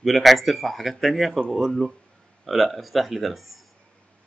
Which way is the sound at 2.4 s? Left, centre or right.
Centre.